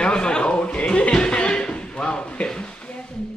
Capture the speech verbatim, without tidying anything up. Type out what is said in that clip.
I was like, oh, okay. Wow.